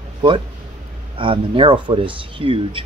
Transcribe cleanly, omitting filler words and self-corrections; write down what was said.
Foot on the narrow foot is huge.